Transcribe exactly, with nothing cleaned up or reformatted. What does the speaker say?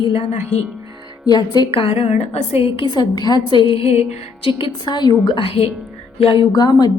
लिहिला नाही. याचे कारण असे की सध्याचे हे चिकित्सायुग आहे. या युगामध्ये.